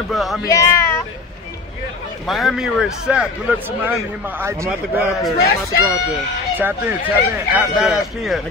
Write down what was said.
But I mean, yeah. Miami where it's at. Pull up to Miami in my IG. I'm about to go out there. I'm about to go out there. Tap in, tap in. At Badass Pina.